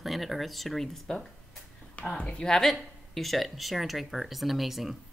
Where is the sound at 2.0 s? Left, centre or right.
Left.